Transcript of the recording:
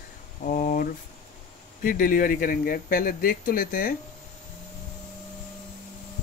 और फिर डिलीवरी करेंगे। पहले देख तो लेते हैं।